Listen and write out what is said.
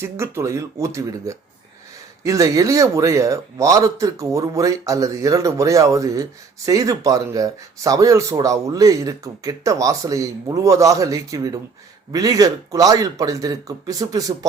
சிங்கு துளையில் ஊற்றி விடுங்க. இந்த எளிய முறையை வாரத்திற்கு ஒரு முறை அல்லது 2 முறையாவது செய்து பாருங்க. சமையல் சோடா உள்ளே இருக்கும் கெட்ட வாசனையை முழுவதாக நீக்கிவிடும். வினிகர் குழாயில் படிந்திருக்கும் பிசுபிசுப்பான.